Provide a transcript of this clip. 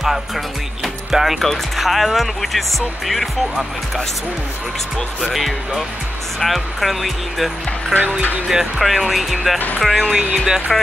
I'm currently in Bangkok, Thailand, which is so beautiful. Oh my gosh, so overexposed, but here you go. I'm currently in the.